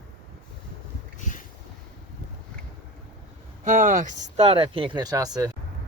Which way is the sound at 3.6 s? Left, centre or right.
Right.